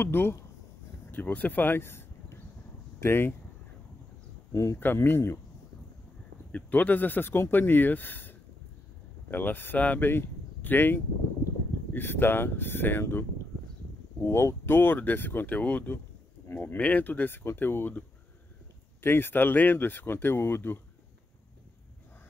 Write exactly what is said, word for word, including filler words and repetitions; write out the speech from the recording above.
Tudo que você faz tem um caminho. E todas essas companhias, elas sabem quem está sendo o autor desse conteúdo, o momento desse conteúdo, quem está lendo esse conteúdo.